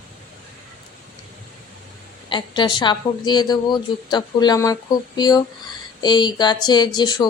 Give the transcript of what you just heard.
একটা সাপোর্ট দিয়ে দেবো। যুক্তা ফুল আমার খুব প্রিয়। এই গাছের যে।